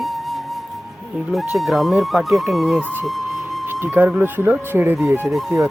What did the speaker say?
এগুলো হচ্ছে গ্রামের পার্টি একটা নিয়ে এসছে, স্টিকারগুলো ছিল ছিঁড়ে দিয়েছে, দেখতেই পাচ্ছ।